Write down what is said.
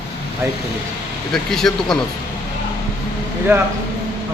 Bike ফেলেছে। এটা কিসের দোকান আছে? এটা।